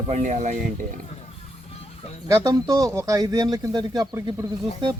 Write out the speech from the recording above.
చెప్పండి అలా ఏంటి అని. గతంతో ఒక 5 ఏళ్ళ కిందటికి అప్పటికి ఇప్పటికి చూస్తే.